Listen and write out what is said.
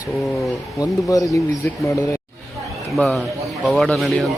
So ಒಂದು ಬಾರಿ ನೀವು ವಿಸಿಟ್ ಮಾಡಿದ್ರೆ ತುಂಬ ಪವಾಡ ನಡೆಯುವಂಥ.